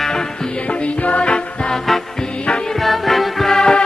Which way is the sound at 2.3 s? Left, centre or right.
Left.